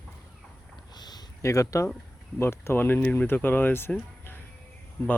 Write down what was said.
এই ঘরটা বর্তমানে নির্মিত করা হয়েছে।